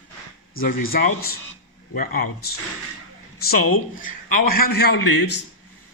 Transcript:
The results were out. So our handheld leaves.